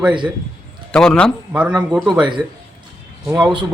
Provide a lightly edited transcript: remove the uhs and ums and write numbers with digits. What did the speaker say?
ભાઈ છે. તમારું નામ? મારું નામ ગોટુભાઈ છે. હું આવું છું.